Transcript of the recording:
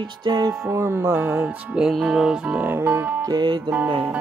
Each day for months when Rosemary gave the man.